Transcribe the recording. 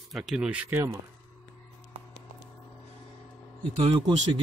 Aqui no esquema. Então eu consegui.